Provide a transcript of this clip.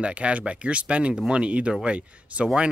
That cash back. You're spending the money either way. So why